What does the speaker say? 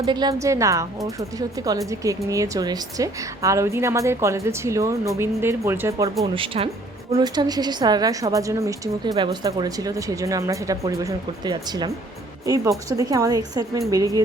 দেখলাম যে না, ও সত্যি সত্যি কলেজে কেক নিয়ে চলে এসছে। আর ওই দিন আমাদের কলেজে ছিল নবীনদের পরিচয় পর্ব অনুষ্ঠান। অনুষ্ঠান শেষে স্যাররা সবার জন্য মিষ্টিমুখের ব্যবস্থা করেছিল, তো সেই জন্য আমরা সেটা পরিবেশন করতে যাচ্ছিলাম। এই বক্সটা দেখে আমাদের এক্সাইটমেন্ট বেড়ে গিয়ে।